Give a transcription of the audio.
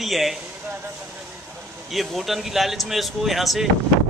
है। ये वोटन की लालच में इसको यहाँ से।